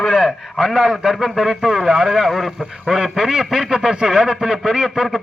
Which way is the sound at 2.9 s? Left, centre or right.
Centre.